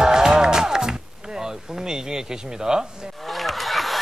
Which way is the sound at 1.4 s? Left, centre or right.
Right.